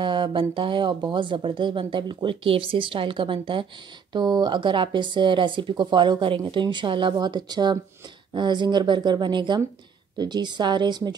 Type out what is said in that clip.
बनता है और बहुत ज़बरदस्त बनता है, बिल्कुल KFC style का बनता है। तो अगर आप इस रेसिपी को फॉलो करेंगे तो इंशाल्लाह बहुत अच्छा जिंगर बर्गर बनेगा। तो जी सारे इसमें।